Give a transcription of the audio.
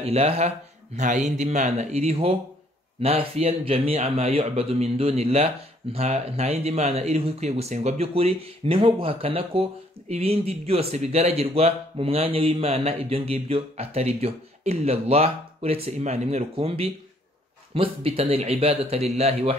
Ilaha, nta yindi mana iriho, nafiyan jamia ma yu'badu min dunillah, nta yindi mana iriho ikwiye gusengwa by'ukuri. Ni nko guhakana ko ibindi byose bigaragirwa mu mwanya w'Imana ibyo ngibyo atari byo. Illa Allah, uretse Imana imwe rukumbi. Muthbitan al-ibadata lillahi.